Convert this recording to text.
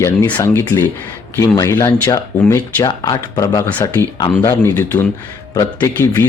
यांनी सांगितले की महिलांच्या उमेदच्या 8 प्रभागासाठी आमदार निधीतून प्रत्येकी 20.